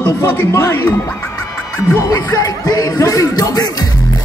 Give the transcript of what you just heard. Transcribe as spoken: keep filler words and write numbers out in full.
Motherfucking money. What we say, D C? Don't be, don't be.